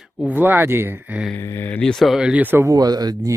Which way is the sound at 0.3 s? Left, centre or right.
Right.